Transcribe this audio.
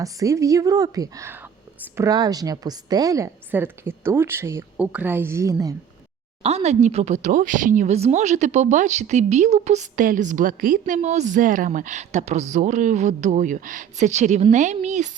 Масив в Європі. Справжня пустеля серед квітучої України. А на Дніпропетровщині ви зможете побачити білу пустелю з блакитними озерами та прозорою водою. Це чарівне місце.